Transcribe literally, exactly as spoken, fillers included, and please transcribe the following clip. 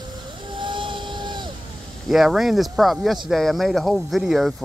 Yeah, I ran this prop yesterday. I made a whole video for